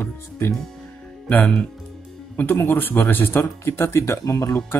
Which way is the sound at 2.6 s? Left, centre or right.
Left.